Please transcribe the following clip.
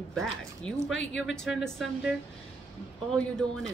Back. You write your return to sender. All you're doing is